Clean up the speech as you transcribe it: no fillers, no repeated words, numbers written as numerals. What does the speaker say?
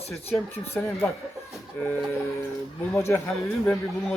Seçeceğim kimsenin bak bulmaca hani dedim ben bir bulmaca.